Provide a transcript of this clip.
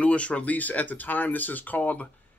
Newest release at the time. This is called